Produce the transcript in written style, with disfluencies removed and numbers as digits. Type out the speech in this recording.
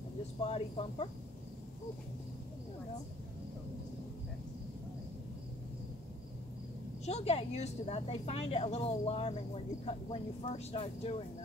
And just body bumper. There you go. She'll get used to that. They find it a little alarming when you first start doing that.